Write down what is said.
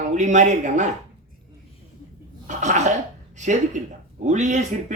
உளி மாதிரி இருக்கானா? செதுக்கு இருக்கான். உளியே சிற்பி.